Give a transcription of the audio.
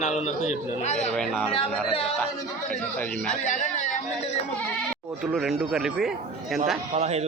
4.5తో చెప్పినాను. 24.5 జత. పెద్ద సైజు మేక. పోతులు రెండు కలిపి ఎంత? 15.